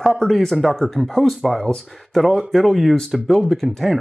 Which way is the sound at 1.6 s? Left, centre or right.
Centre.